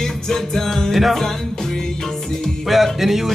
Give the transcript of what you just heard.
You know? We are in the